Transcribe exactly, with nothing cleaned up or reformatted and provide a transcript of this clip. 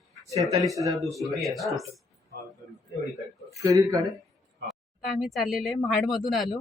सैंतालीस हजार दो सौ पचास total. Credit card है. आता आम्ही चाललेलो आहे, महाडमधून आलो.